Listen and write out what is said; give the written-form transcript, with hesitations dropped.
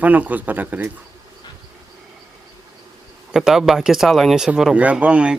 Phano khoj pata kwrwi. Khe tabuk bahai khe chalainai se borok ba. Hingke borokni.